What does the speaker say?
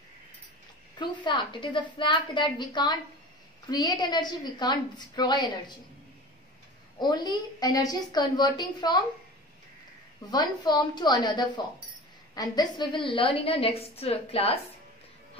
True fact. It is a fact that we can't create energy, we can't destroy energy. Only energy is converting from one form to another form. And this we will learn in our next class.